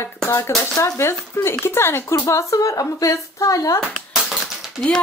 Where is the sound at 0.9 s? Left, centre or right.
Left.